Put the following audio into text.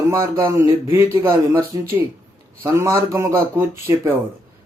దుర్మార్గాలను నిర్భీతిగా విమర్శించి సన్మార్గముగా కూర్చి చెప్పేవాడు.